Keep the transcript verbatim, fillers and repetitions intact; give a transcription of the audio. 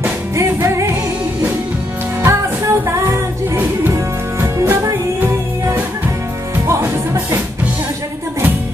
E vem a saudade da Bahia, onde o samba tem, Argélia também.